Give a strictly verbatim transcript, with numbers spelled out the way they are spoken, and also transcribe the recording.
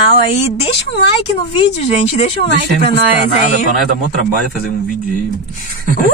Aí, deixa um like no vídeo, gente. Deixa um like pra Deixa aí, não custa nada, nós aí. Pra nós dá mó trabalho fazer um vídeo aí.